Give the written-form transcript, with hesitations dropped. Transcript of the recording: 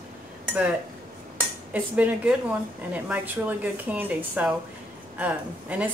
But it's been a good one, and it makes really good candy. So, and it's